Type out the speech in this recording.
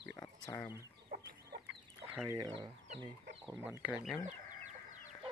វាអត់សើមហើយនេះកូនមាន់ក្រិចហ្នឹង។